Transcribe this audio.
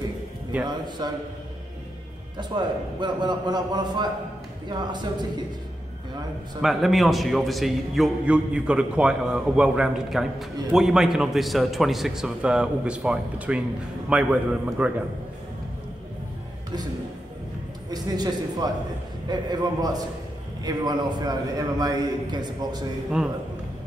You know, so that's why when I fight, you know, I sell tickets. You know, so. Matt, let me ask you. Obviously, you've got a quite a well-rounded game. Yeah. What are you making of this 26th of August fight between Mayweather and McGregor? Listen, it's an interesting fight. Everyone writes everyone off, you know, the MMA against the boxing.